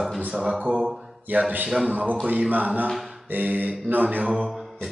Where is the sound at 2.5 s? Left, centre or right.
Right.